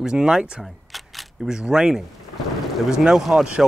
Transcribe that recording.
It was nighttime. It was raining. There was no hard shoulder.